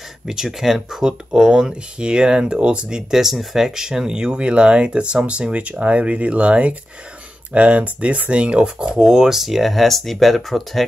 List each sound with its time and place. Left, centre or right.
0.3 s speech: centre